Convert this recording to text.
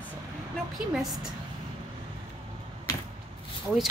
Nope, he missed. Always.